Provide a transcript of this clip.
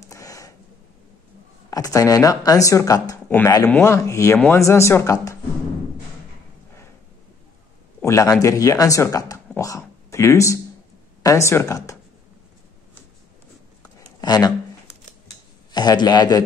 عطينا هنا 1 sur 4 ومع ال moins هي moins 1 sur 4، ولا غندير هي 1 sur 4، واخا، plus 1 sur 4. هنا هاد العدد.